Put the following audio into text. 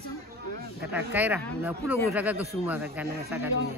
Kata kaira na kulo nguta ga suma ga gana saka dunia.